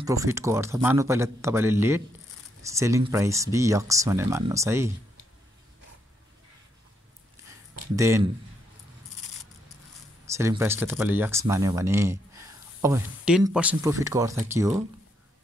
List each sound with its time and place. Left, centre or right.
0.0 s speech: centre
7.9 s speech: centre
10.2 s speech: centre